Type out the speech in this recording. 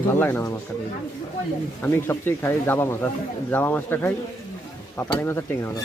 ভালো লাগে না আমার মাছ খেতে। আমি সবচেয়ে খাই জাবা মাছ, আর জাবা মাছটা খাই, পাতারি মাছ আর ট্যাংরা মাছ।